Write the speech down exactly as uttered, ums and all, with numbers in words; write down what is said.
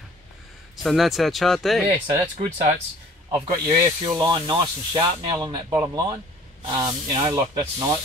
So and that's our chart there. Yeah, so that's good. So it's I've got your air fuel line nice and sharp now along that bottom line. Um, you know, like that's nice.